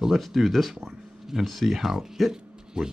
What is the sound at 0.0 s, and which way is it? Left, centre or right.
Speech, centre.